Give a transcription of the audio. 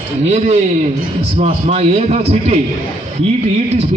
ఏది ఏదో city. Eat.